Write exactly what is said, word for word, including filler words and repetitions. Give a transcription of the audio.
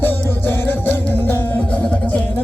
ഒരു ചേനത്തണ്ട്.